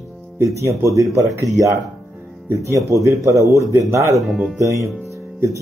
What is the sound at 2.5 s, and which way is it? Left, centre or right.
Speech, right.